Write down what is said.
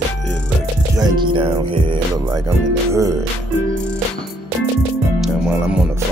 It look janky down here. It look like I'm in the hood. And while I'm on the